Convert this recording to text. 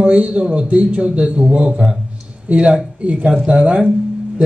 Oído los dichos de tu boca y cantarán.